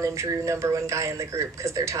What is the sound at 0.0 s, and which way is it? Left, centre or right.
Speech, right.